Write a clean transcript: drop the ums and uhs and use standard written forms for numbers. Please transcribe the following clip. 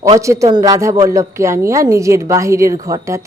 অচেতন রাধাবল্লভকে আনিয়া নিজের বাহিরের ঘরটাতে।